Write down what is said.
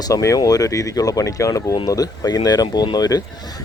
സമയവും ഓരോ രീതിക്കുള്ള പണിക്കാണ് പോകുന്നത്. വൈകുന്നേരം പോകുന്നവർ.